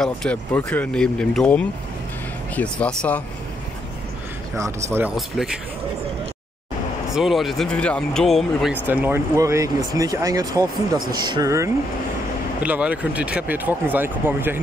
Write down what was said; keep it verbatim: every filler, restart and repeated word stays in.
Auf der Brücke neben dem Dom. Hier ist Wasser. Ja, das war der Ausblick. So Leute, sind wir wieder am Dom. Übrigens, der neun Uhr Regen ist nicht eingetroffen. Das ist schön. Mittlerweile könnte die Treppe hier trocken sein. Ich gucke mal, ob ich da hinten